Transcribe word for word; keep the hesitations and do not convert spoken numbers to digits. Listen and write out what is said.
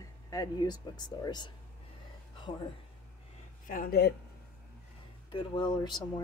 At used bookstores or found it Goodwill or somewhere.